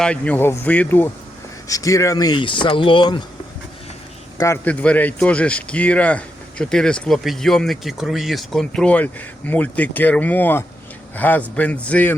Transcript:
Заднього виду, шкіряний салон, карти дверей теж шкіра, 4 склопідйомники, круїз-контроль, мультикермо, газ, бензин.